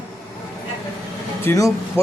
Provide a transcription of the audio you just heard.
Tinu.